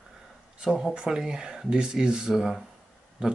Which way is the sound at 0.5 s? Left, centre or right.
Centre.